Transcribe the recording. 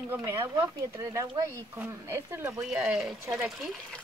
Tengo mi agua, fui a traer agua y con esto lo voy a echar aquí.